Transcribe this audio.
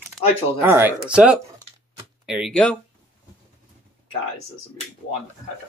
I told him. All right, so there you go. Guys, this will be one heck.